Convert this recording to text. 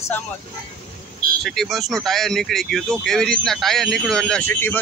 City બસનું tyre નીકળી ગયું હતું. કેવી રીતના ટાયર નીકળ્યું અંદર સિટી બસ?